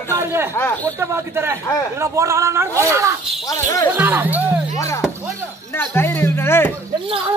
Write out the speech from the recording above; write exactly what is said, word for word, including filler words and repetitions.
ஒட்ட பாக்கு தரேன். இதுல போடுறானா நான் போடுறானா? என்ன தைரியம்? என்ன?